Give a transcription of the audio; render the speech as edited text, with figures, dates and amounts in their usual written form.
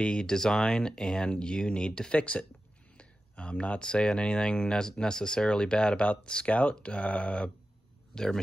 Design, and you need to fix it. I'm not saying anything necessarily bad about Scout. Their